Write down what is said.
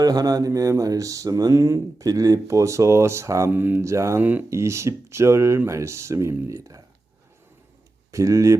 하나님의 말씀은 빌립보서 3장 20절 말씀입니다.